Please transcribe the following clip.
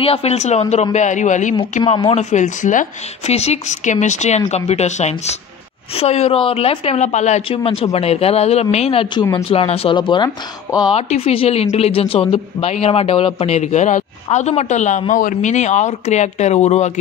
நிறையா ஃபீல்ட்ஸில் வந்து ரொம்ப அறிவாளி, முக்கியமாக மூணு ஃபீல்ட்ஸில் physics, chemistry and computer science. So இவர் ஒரு லைஃப் டைமில் பல அச்சீவ்மெண்ட்ஸும் பண்ணியிருக்காரு. அதில் மெயின் அச்சீவ்மெண்ட்ஸ்லாம் நான் சொல்ல போகிறேன். ஆர்டிஃபிஷியல் இன்டெலிஜென்ஸை வந்து பயங்கரமாக டெவலப் பண்ணியிருக்காரு. அது மட்டும் இல்லாமல் ஒரு மினி ஆர்க் ரியாக்டரை உருவாக்கி.